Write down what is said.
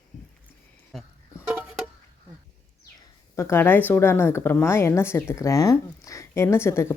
இப்போ கடாய் சூடானதுக்கப்புறமா எண்ணெய் சேர்த்துக்கிறேன். எண்ணெய் சேர்த்ததுக்கு.